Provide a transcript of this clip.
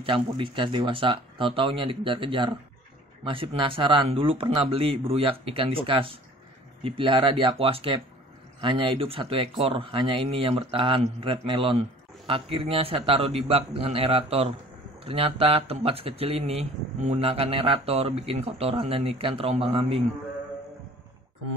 Campur diskus dewasa, tahu-taunya dikejar-kejar. Masih penasaran, dulu pernah beli beruyak ikan diskus, dipelihara di aquascape. Hanya hidup satu ekor, hanya ini yang bertahan, red melon. Akhirnya saya taruh di bak dengan aerator. Ternyata tempat sekecil ini menggunakan aerator bikin kotoran dan ikan terombang-ambing.